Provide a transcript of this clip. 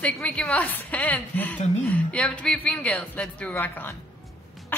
Take Mickey Mouse hand. כמו תנין. You have three fingers. Let's do rock on.